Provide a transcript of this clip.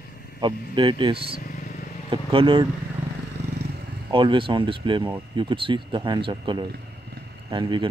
Update is the colored always on display mode. You could see the hands are colored, and we're